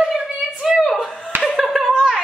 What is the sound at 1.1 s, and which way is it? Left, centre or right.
Laughter, centre.